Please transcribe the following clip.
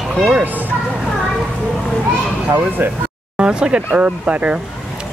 Of course. How is it? Oh, it's like an herb butter.